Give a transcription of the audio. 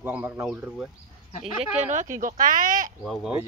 Wong mak uler gue. Iya kene lagi nggo kae. Wow.